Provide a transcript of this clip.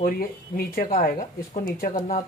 और ये नीचे का आएगा, इसको नीचे करना।